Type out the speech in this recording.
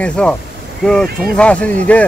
에서 그 종사하시는 일에.